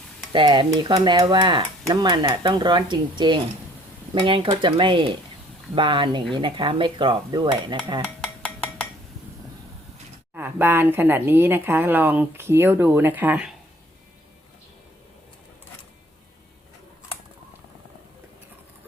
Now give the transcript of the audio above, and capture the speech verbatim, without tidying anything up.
แต่มีข้อแม้ว่าน้ำมันอ่ะต้องร้อนจริงๆ ไม่งั้นเขาจะไม่ บานอย่างนี้นะคะ ไม่กรอบด้วยนะคะ บานขนาดนี้นะคะ ลองเคี้ยวดูนะคะ